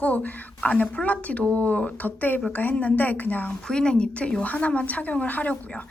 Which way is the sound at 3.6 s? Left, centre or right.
Centre.